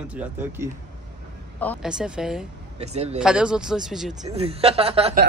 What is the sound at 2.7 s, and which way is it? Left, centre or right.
Speech, centre.